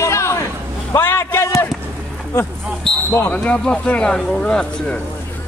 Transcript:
Vai a chiedere! Andiamo a battere l'angolo, grazie.